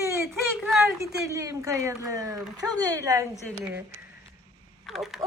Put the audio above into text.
Tekrar gidelim, kayalım. Çok eğlenceli. Hop.